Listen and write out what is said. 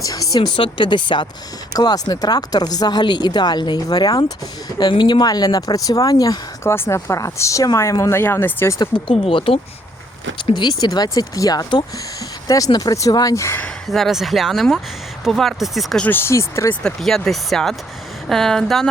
750. Класний трактор, взагалі ідеальний варіант. Мінімальне напрацювання, класний апарат. Ще маємо в наявності ось таку куботу 225-ту. Теж напрацювань зараз глянемо. По вартості скажу 6350. Дана.